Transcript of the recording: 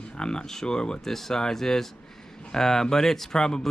I'm not sure what this size is, but it's